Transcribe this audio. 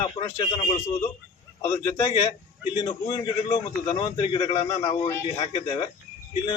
ಪುನಶ್ಚೇತನಗೊಳಿಸುವುದು, ಅದ್ರ ಜೊತೆಗೆ ಇಲ್ಲಿನ ಹೂವಿನ ಗಿಡಗಳು ಮತ್ತು ಧನ್ವಂತರಿ ಗಿಡಗಳನ್ನು ನಾವು ಇಲ್ಲಿ ಹಾಕಿದ್ದೇವೆ. ಇಲ್ಲಿನ.